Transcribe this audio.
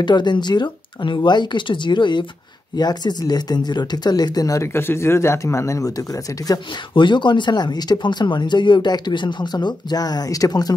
Greater than 0 अनि y equals to 0 if x is less than 0, ठिक छ। Less than or equals to 0 जहाँ मान्दैन भयो त्यो कुरा चाहिँ, ठिक छ। हो, यो कन्डिसनलाई हामी स्टेप फङ्सन भनिन्छ। यो एउटा एक्टिभेसन फङ्सन हो जहाँ स्टेप फङ्सन।